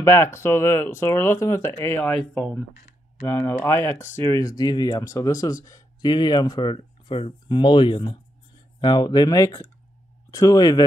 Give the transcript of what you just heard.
Back. So we're looking at the Aiphone, now the IX series DVM. So this is DVM for Mullion. Now they make two-way